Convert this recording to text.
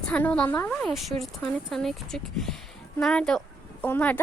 Tane olanlar var ya, şöyle tane tane küçük. Nerede onlar da?